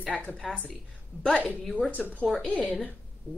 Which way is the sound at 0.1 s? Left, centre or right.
Centre.